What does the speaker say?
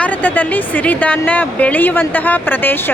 ಭಾರತದಲ್ಲಿ ಸಿರಿಧಾನ್ಯ ಬೆಳೆಯುವಂತಹ ಪ್ರದೇಶ.